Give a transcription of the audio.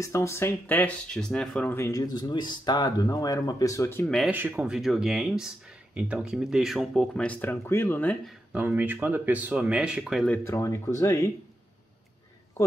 Estão sem testes, né? Foram vendidos no estado. Não era uma pessoa que mexe com videogames, então que me deixou um pouco mais tranquilo, né? Normalmente quando a pessoa mexe com eletrônicos aí.